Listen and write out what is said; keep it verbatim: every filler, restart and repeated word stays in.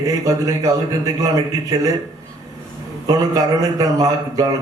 এই কদিন কাগজে দেখলাম একটি ছেলে কোনো কারণে তার মা।